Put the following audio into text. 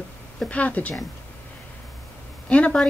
the pathogen. Antibody